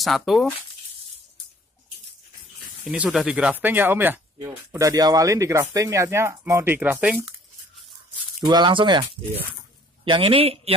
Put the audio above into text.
Satu. Ini sudah di grafting ya Om ya? Yo. Udah diawalin di grafting, niatnya mau di grafting dua langsung ya? Iya. Yang ini